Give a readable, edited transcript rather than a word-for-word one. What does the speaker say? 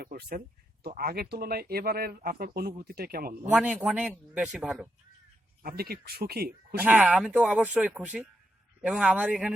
করছেন, তো আগের তুলনায় এবারের আপনার অনুভূতিটা কেমন? অনেক অনেক বেশি ভালো। আপনি কি সুখী, খুশি? হ্যাঁ, আমি তো অবশ্যই খুশি এবং আমার এখানে।